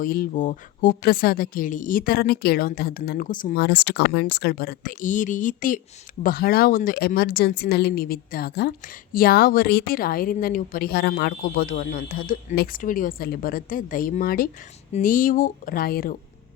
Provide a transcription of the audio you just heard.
ಇಲ್ವೋ, ಹೂಪ್ರಸಾದ ಕೇಳಿ, ಈ ಥರನೇ ಕೇಳೋವಂತಹದ್ದು ನನಗೂ ಸುಮಾರಷ್ಟು ಕಮೆಂಟ್ಸ್ಗಳು ಬರುತ್ತೆ. ಈ ರೀತಿ ಬಹಳ ಒಂದು ಎಮರ್ಜೆನ್ಸಿನಲ್ಲಿ ನೀವಿದ್ದಾಗ ಯಾವ ರೀತಿ ರಾಯರಿಂದ ನೀವು ಪರಿಹಾರ ಮಾಡ್ಕೋಬೋದು ಅನ್ನುವಂತಹದ್ದು ನೆಕ್ಸ್ಟ್ ವಿಡಿಯೋಸಲ್ಲಿ ಬರುತ್ತೆ. ದಯಮಾಡಿ ನೀವು ರಾಯರು.